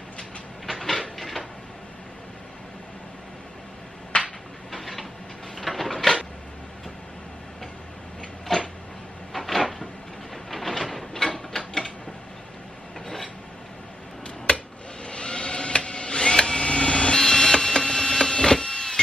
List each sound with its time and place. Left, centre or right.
0.7 s cupboard open or close: centre
1.1 s a sound: centre
4.1 s a sound: left
4.7 s train: centre
5.6 s a sound: centre
8.5 s a sound: centre
9.3 s drawer open or close: centre
10.3 s printer: centre
11.1 s ratchet: centre
13.0 s filing: centre
15.0 s printer: left
17.2 s printer: centre